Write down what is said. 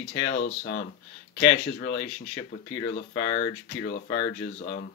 Details Cash's relationship with Peter Lafarge, Peter Lafarge's